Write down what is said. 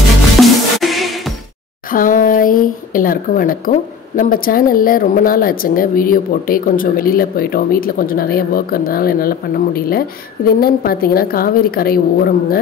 Hi எல்லாருக்கும் வணக்கம். நம்ம சேனலில் ரொம்ப நாள் ஆச்சுங்க வீடியோ போட்டே, கொஞ்சம் வெளியில் போயிட்டோம். வீட்டில் கொஞ்சம் நிறைய ஒர்க் இருந்ததால் என்னால் பண்ண முடியல. இது என்னன்னு பார்த்தீங்கன்னா காவேரி கரை ஓரம்ங்க.